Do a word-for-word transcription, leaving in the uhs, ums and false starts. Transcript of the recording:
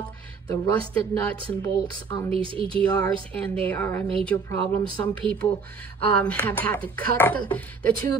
The rusted nuts and bolts on these E G Rs, and they are a major problem. Some people um, have had to cut the, the tube.